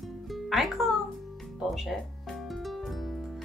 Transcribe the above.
I call bullshit.